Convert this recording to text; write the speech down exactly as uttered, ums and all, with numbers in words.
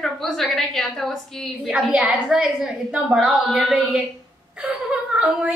Propose वगैरह किया था उसकी। अभी आया था, इतना बड़ा हो गया था ये।